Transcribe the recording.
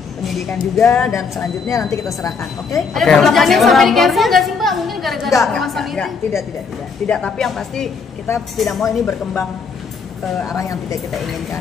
Penyidikan juga dan selanjutnya nanti kita serahkan, oke? Ada pekerjaan yang sampai di cancel nggak sih, Mbak? Mungkin gara-gara permasalahan ini? Tidak, tapi yang pasti kita tidak mau ini berkembang ke arah yang tidak kita inginkan.